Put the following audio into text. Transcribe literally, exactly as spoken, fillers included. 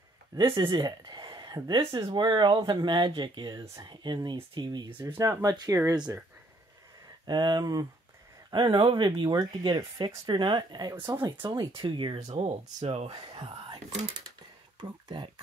This is it. This is where all the magic is in these T Vs. There's not much here, is there? Um, I don't know if it'd be worth to get it fixed or not. It's only, it's only two years old, so uh, I broke, broke that.